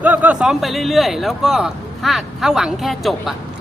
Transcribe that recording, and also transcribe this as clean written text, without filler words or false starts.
ก็ซ้อมไปเรื่อยๆ แล้วก็ถ้าหวังแค่จบอ่ะ